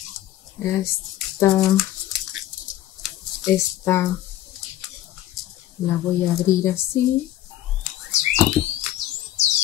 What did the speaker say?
Esta la voy a abrir así.